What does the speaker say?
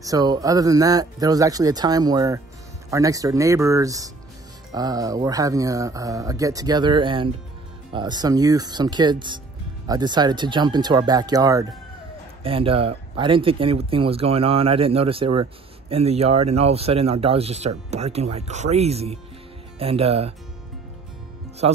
So other than that, there was actually a time where our next door neighbors were having a get together, and some youth, some kids decided to jump into our backyard. And I didn't think anything was going on. I didn't notice they were in the yard, and all of a sudden our dogs just start barking like crazy. And so I was